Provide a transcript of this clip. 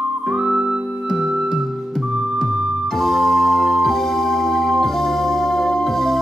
(no speech)